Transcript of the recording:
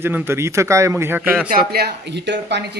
त्याच्यानंतर इथं काय मग ह्या काय हे इथं असतात? आपल्या हीटर पाण्याची.